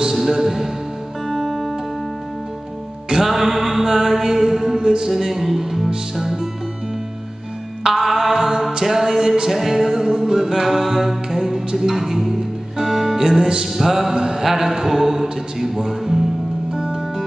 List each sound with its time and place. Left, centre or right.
0.1 s speech: centre
1.3 s music: centre
3.2 s mantra: centre
4.7 s music: right
5.1 s mantra: centre
7.8 s music: centre
8.8 s mantra: centre
9.5 s music: centre
13.7 s mantra: centre
16.7 s music: centre